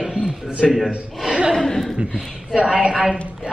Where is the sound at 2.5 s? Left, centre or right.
Right.